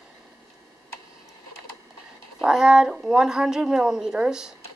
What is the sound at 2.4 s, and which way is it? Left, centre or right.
Speech, centre.